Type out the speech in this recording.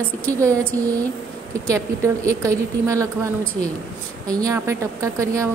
શીખી ગયા છીએ કે કેપિટલ એ કઈ લીટીમાં લખવાનું છે. અહીંયા આપણે ટપકા કર્યા.